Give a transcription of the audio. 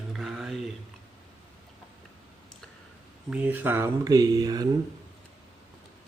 อย่างไร มีสามเหรียญ